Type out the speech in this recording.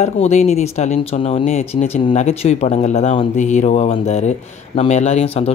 எல்லாருக்கும் உதயநிதி ஸ்டாலின் சொன்ன உடனே சின்ன சின்ன நகைச்சுவை படங்களில் தான் வந்து ஹீரோவாக வந்தார். நம்ம எல்லாரையும் சந்தோஷ.